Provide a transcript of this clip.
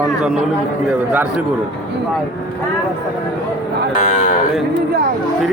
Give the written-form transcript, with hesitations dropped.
55 হলে বিক্রি হবে। জার্সি গরু।